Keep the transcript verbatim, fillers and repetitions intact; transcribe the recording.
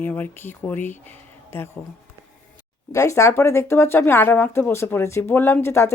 আবার কি করি দেখো গাইস। তারপরে দেখতে পাচ্ছ আমি আটা মাখতে বসে পড়েছি। বললাম যে তাতে।